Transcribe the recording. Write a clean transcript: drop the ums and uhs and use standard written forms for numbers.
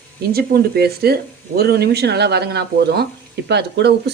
இஞ்சி பூண்டு பேஸ்ட்டு ஒரு நிமிஷம் நல்லா வதங்கினா போதும். இப்போ அது கூட உப்பு.